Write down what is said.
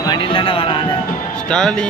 வண்டியில் தானே வராங்க. ஸ்டாலின்.